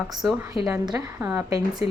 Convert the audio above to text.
Box ಇಲ್ಲಾಂದರೆ pencil.